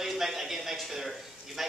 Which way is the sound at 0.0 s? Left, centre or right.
Centre.